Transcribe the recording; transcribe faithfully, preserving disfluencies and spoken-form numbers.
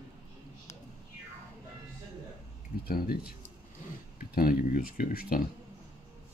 Bir tane değil ki. Bir tane gibi gözüküyor. Üç tane.